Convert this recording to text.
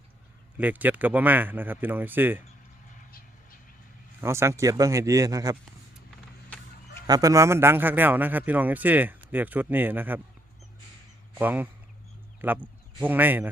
เลข7กับบ่มานะครับพี่น้อง FC เอาสังเกตเบิ่งให้ดีนะครับ ครับเป็นว่ามันดังคักแล้วนะครับ พี่น้อง FC เรียกชุดนี้นะครับ ของ รับวงในนะ